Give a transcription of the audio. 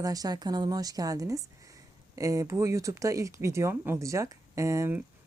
Arkadaşlar, kanalıma hoş geldiniz. Bu YouTube'da ilk videom olacak.